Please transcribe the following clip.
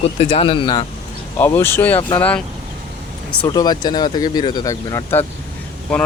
করতে জানেন না, অবশ্যই আপনারা ছোটো বাচ্চা নেওয়া থেকে বিরত থাকবেন। অর্থাৎ কোনো